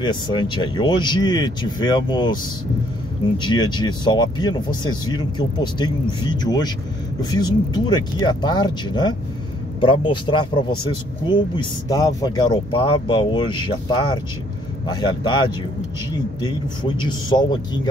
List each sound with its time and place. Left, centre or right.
0.0 s speech: centre
3.3 s speech: centre